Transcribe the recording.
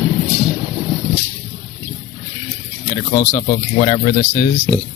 Get a close-up of whatever this is.